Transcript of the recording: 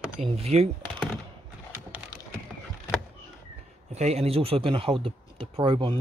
in view. Okay, and he's also going to hold the probe on